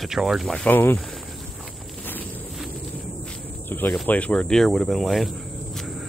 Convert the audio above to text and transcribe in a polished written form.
To charge my phone. Looks like a place where a deer would have been laying.